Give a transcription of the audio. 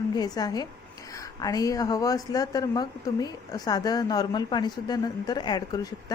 घ्यायचं आहे. आणि हवं असलं तर मग तुम्ही साधं नॉर्मल पाणीसुद्धा नंतर ॲड करू शकता.